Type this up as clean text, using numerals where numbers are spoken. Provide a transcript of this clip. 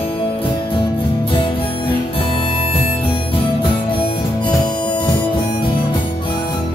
(no speech)